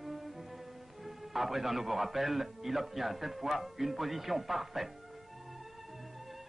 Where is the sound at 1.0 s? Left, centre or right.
Centre.